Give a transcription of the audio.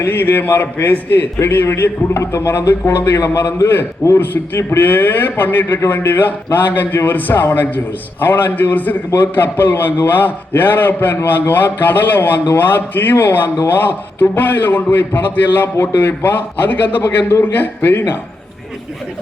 இதே மாதிரி பேசி வெளியே வெளியே குடும்பத்தை மறந்து குழந்தைகளை மறந்து ஊர் சுத்தி இப்படியே பண்ணிட்டு இருக்க வேண்டியதுதான். நாங்க 5 வருஷம், அவன் 5 வருஷம். அவன் 5 வருஷம் இருக்கும்போது கப்பல் வாங்குவான், ஏரோப்ளேன் வாங்குவான், கடலை வாங்குவான், தீவை வாங்குவான், துபாயில கொண்டு போய் பணத்தை எல்லாம் போட்டு வைப்பான். அதுக்கு அந்த பக்கம் எந்த ஊருங்க? பெயினா.